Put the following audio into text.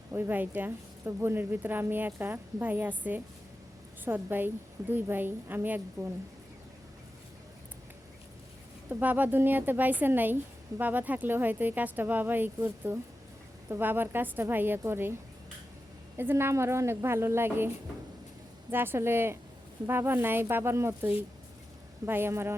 ওই ভাইটা। তো বোনের ভিতরে আমি একা, ভাই আছে সৎ ভাই, দুই ভাই, আমি এক বোন। তো বাবা দুনিয়াতে বাইসে নাই, বাবা থাকলেও হয়তো এই কাজটা বাবাই করতো। তো বাবার কাজটা ভাইয়া করে, এই জন্য আমারও অনেক ভালো লাগে যে আসলে বাবা নাই, বাবার মতোই ভাই আমার।